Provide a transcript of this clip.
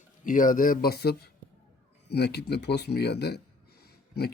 İadeye basıp nakit mi post mu iade?